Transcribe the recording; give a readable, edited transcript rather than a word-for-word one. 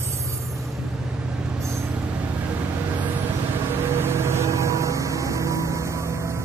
(no speech)